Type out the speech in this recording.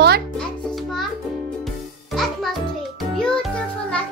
It's smart Xmas tree. Beautiful.